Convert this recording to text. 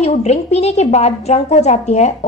Drink पीने के बाद ड्रंक हो जाती है।